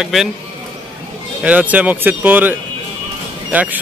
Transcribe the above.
থাকবেন। এটা হচ্ছে মুকসুদপুর 100।